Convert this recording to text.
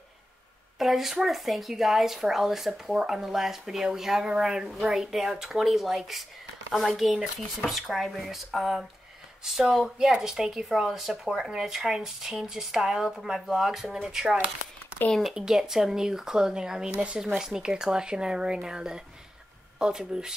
But I just want to thank you guys for all the support on the last video. We have around right now 20 likes. I gained a few subscribers. So yeah, just thank you for all the support. I'm going to try and change the style of my vlogs. I'm going to try and get some new clothing. I mean, this is my sneaker collection right now, the Ultra Boost.